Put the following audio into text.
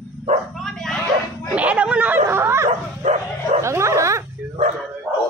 Mẹ đừng có nói nữa. Đừng nói nữa.